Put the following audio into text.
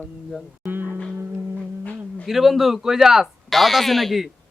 কিরে বন্ধু, কই যাস? দাওয়াত আছে নাকি?